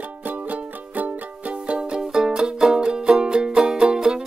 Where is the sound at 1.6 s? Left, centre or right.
Centre.